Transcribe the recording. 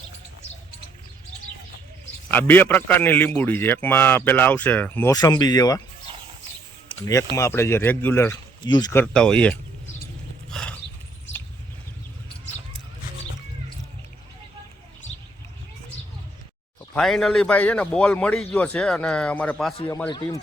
આ બે પ્રકારની લીંબુડી છે. એકમાં પેલા આવશે મોસંબી જેવા અને એકમાં આપણે જે રેગ્યુલર યુઝ કરતા હોય એ. ફાઇનલી ભાઈ છે ને બોલ મળી ગયો છે અને અમારે પાછી અમારી ટીમ.